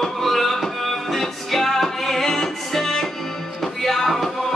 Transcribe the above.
Above the sky and say we are.